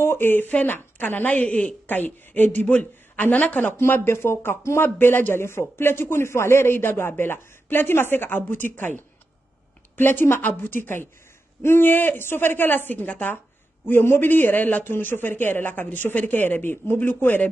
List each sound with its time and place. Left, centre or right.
0.0 s a man's voice: left
3.7 s a man's voice: left